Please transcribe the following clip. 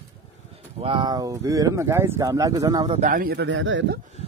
Wow, view हेरौँ न guys, घाम लाग्यो झन् अब त दामी। यता देखाए त यता।